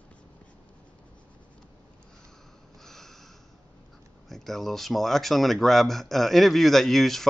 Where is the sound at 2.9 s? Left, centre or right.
Centre.